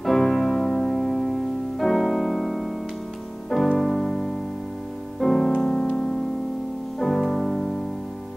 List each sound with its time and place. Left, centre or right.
0.0 s music: centre
3.7 s piano: centre
5.2 s music: centre
5.6 s piano: centre
7.0 s music: centre